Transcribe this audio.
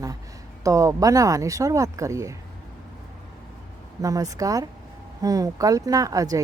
તો બનાવવાની શરૂઆત કરીએ. નમસ્કાર, હું કલ્પના અજય.